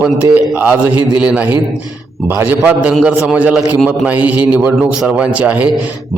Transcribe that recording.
पण ते आजही दिले नाहीत. भाजपात धनगर समाजाला किंमत नाही. ही निवडणूक सर्वांची आहे.